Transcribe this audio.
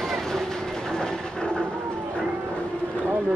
Ah, le